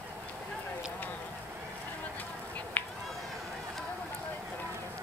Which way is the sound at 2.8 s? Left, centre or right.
Left.